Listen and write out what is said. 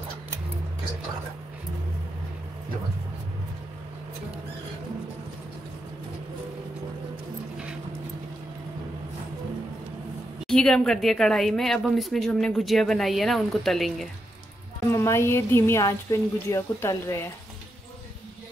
घी गरम कर दिया कढ़ाई में। अब हम इसमें जो हमने गुजिया बनाई है ना उनको तलेंगे। मम्मा ये धीमी आंच पे इन गुजिया को तल रहे हैं।